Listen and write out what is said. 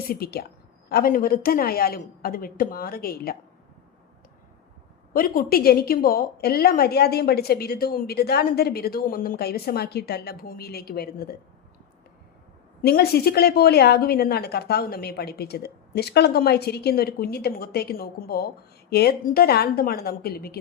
വികസിപ്പിക്കുക. അവൻ വൃദ്ധനായാലും അത് വിട്ടുമാറുകയില്ല. ഒരു കുട്ടി ജനിക്കുമ്പോൾ എല്ലാ മര്യാദയും പഠിച്ച ബിരുദവും ബിരുദാനന്തര ബിരുദവും ഒന്നും കൈവശമാക്കിയിട്ടല്ല ഭൂമിയിലേക്ക് വരുന്നത്. നിങ്ങൾ ശിശുക്കളെ പോലെ ആകുവിനെന്നാണ് കർത്താവ് നമ്മെ പഠിപ്പിച്ചത്. നിഷ്കളങ്കമായി ചിരിക്കുന്ന ഒരു കുഞ്ഞിന്റെ മുഖത്തേക്ക് നോക്കുമ്പോൾ എന്തൊരാനന്ദമാണ് നമുക്ക് ലഭിക്കുന്നത്.